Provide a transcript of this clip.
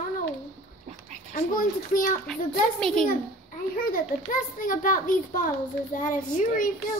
I'm going to clean out the best thing. I heard that the best thing about these bottles is that if you refill